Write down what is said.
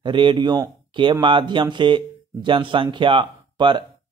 Radio के माध्यम से जनसंख्या पर।